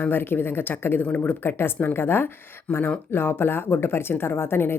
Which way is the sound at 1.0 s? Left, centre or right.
Left.